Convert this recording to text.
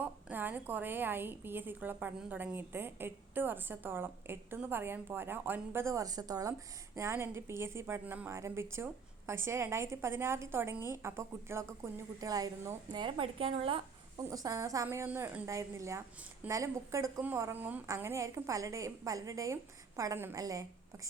ഞാൻ കുറേ ആയി PSCക്കുള്ള പഠനം തുടങ്ങിയിട്ട്. 8 വർഷത്തോളം, 8 എന്ന് പറയാൻ പോരാ, 9 വർഷത്തോളം ഞാൻ എന്റെ PSC പഠനം ആരംഭിച്ചു. പക്ഷേ 2016-ൽ തുടങ്ങി. അപ്പോൾ കുട്ടികളൊക്കെ കുഞ്ഞു കുട്ടികളായിരുന്നു. നേരെ പഠിക്കാനുള്ള സമയമൊന്നും ഉണ്ടായിരുന്നില്ല. എന്നാലും ബുക്കെടുക്കും, ഉറങ്ങും, അങ്ങനെയായിരിക്കും പലരുടെയും പഠനം, അല്ലേ? പക്ഷേ.